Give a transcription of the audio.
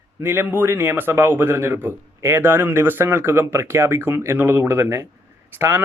നിലമ്പൂർ നിയമസഭാ ഉപതെരഞ്ഞെടുപ്പ് ഏതാനും ദിവസങ്ങൾക്കകം പ്രഖ്യാപിക്കും എന്നുള്ളത് കൊണ്ട് തന്നെ.